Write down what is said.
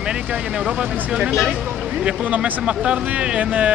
América y en Europa principalmente, y después unos meses más tarde en